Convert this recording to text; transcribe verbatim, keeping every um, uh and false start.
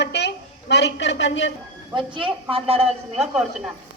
కాబట్టి మరి ఇక్కడ పనిచేసి వచ్చి మాట్లాడవలసిందిగా కోరుతున్నాను.